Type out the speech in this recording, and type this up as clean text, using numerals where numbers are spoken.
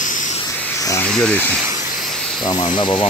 Yani görüyorsun. Zamanında babam.